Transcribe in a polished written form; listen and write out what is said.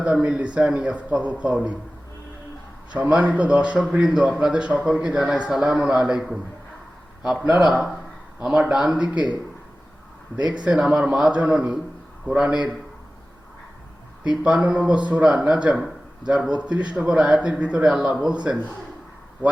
মিন লিসানি ইয়াফকাহু কওলি। সম্মানিত দর্শকবৃন্দ, আপনাদের সকলকে জানাই সালামুন আলাইকুম। আপনারা আমার ডান দিকে দেখছেন আমার মা জননী কোরআনের 53 নম্বর সূরা নাজম, যার 32 নম্বর আয়াতের ভিতরে আল্লাহ বলছেন,